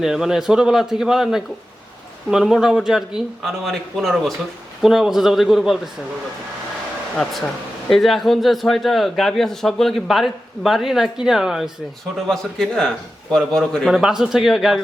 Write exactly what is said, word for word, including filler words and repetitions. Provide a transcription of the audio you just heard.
মানে ছোটবেলা থেকে পালেন না, মানে মোটামুটি আর কি? আনুমানিক পনেরো বছর। পনেরো বছর যাবত গরু পালতেছেন। আচ্ছা, এই যে এখন যে ছয়টা গাভী আছে সবগুলো কি বাড়ি বাড়ি না কিনে আনা হয়েছে? ছোট বাছুর কিনা পরে বড় করে, মানে বাছুর থেকে গাভী।